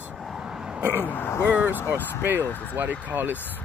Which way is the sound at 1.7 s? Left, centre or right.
Left.